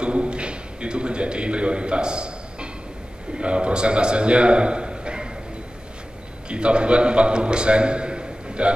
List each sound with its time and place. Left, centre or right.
0.0 s a sound: right
3.3 s a man's voice: right
6.5 s a man's voice: right